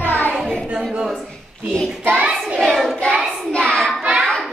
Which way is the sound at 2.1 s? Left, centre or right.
Right.